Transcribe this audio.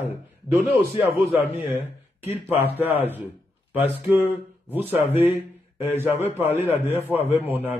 Donnez aussi à vos amis, hein, qu'ils partagent. Parce que, vous savez, j'avais parlé la dernière fois avec mon ami.